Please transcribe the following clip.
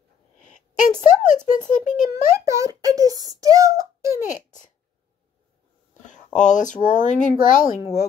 And someone's been sleeping in my bed and is still in it. All this roaring and growling woke